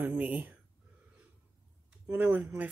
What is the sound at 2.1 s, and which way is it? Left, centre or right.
Speech, right.